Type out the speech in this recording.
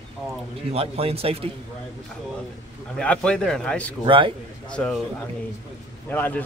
Do you like playing safety? I love it. I mean, I played there in high school. Right. So, I mean, and I just